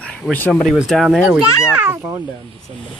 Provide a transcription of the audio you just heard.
Wish somebody was down there. We could drop the phone down to somebody.